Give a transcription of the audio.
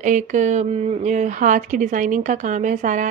एक हाथ की डिज़ाइनिंग का काम है सारा।